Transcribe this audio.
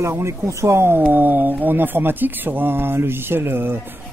Là, on les conçoit en informatique sur un logiciel.